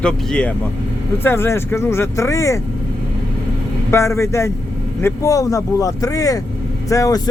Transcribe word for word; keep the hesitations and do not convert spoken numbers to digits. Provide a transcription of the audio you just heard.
Доб'ємо. Ну, це вже, я ж кажу, вже три. Перший день не повна була, три. Це ось.